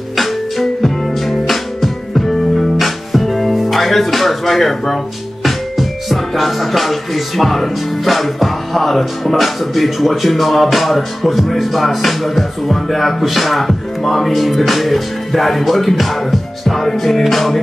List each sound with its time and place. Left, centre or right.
0.1 s music: centre